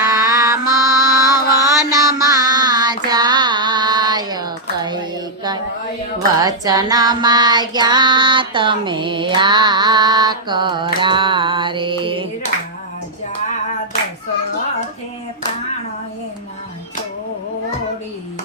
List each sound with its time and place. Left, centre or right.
0.0 s mantra: centre
1.4 s mantra: centre
2.0 s child singing: centre
6.4 s child singing: centre